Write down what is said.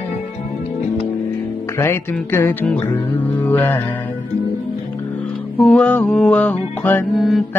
ใครตึมเกิดจึงรู้ว่า ว้าวว้าวควันตา